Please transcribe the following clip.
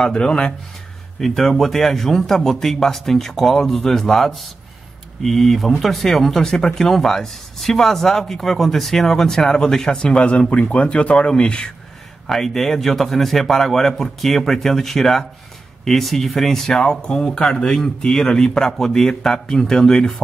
Padrão, né? Então eu botei a junta, botei bastante cola dos dois lados. E vamos torcer para que não vaze. Se vazar, o que que vai acontecer? Não vai acontecer nada, vou deixar assim vazando por enquanto e outra hora eu mexo. A ideia de eu estar fazendo esse reparo agora é porque eu pretendo tirar esse diferencial com o cardan inteiro ali para poder estar pintando ele.